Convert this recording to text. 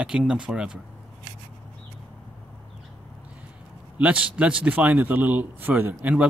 A kingdom forever. Let's define it a little further. In